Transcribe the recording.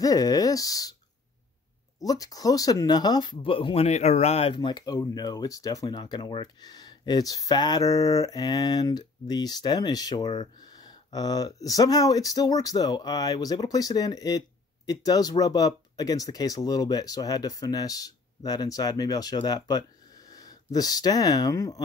This looked close enough, but when it arrived, I'm like, oh no, it's definitely not going to work. It's fatter and the stem is shorter. Somehow it still works though. I was able to place it in. It does rub up against the case a little bit, so I had to finesse that inside. Maybe I'll show that. But the stem